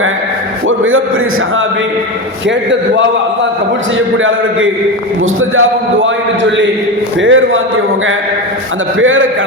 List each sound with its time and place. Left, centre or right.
4.2 s a man's voice: right
9.0 s a man's voice: right